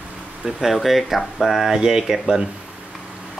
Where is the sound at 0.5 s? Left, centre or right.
Centre.